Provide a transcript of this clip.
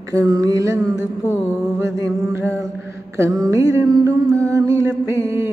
கண் இழந்து போவதென்றால் கண்ணிரண்டும் நான் இழப்பேன்.